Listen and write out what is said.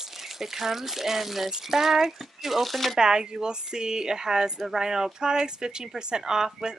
It comes in this bag. If you open the bag, you will see it has the Rhino products, 15% off with